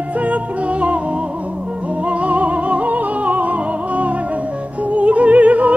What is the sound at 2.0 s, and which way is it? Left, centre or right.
Music, right.